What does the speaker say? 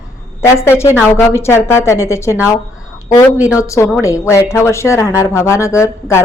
त्यास त्याचे नावगाव विचारता त्याने त्याचे नाव ओम विनोद सोनवणे, वय 18 वर्ष, राहणार भाभानगर.